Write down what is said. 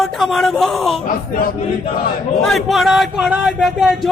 আমার ভোট। এই পাড়ায় পাড়ায় বেঁধে।